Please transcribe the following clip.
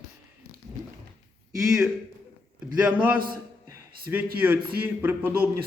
І для нас святі отці, преподобні.